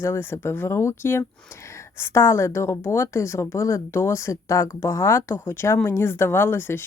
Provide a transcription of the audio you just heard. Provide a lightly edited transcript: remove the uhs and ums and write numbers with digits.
Взяли себе в руки, стали до роботи і зробили досить так багато, хоча мені здавалося,